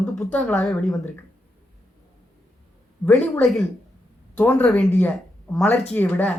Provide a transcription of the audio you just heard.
புத்தகங்களாகவே வெளிவந்திருக்கு. வெளி உலகில் தோன்ற வேண்டிய மலர்ச்சியை விட.